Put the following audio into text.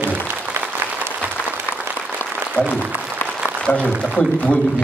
Валерий, скажи, какой твой любимый